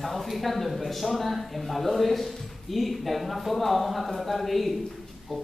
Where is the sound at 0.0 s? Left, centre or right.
Centre.